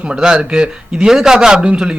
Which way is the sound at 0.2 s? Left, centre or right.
Centre.